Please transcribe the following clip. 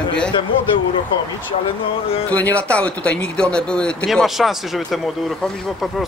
Te młode uruchomić, ale no... Które nie latały tutaj nigdy, one były tylko... Nie ma szansy, żeby te młode uruchomić, bo po prostu.